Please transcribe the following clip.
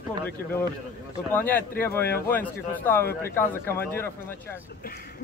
Республики Беларусь. Выполнять требования воинских уставов и приказы командиров и начальников.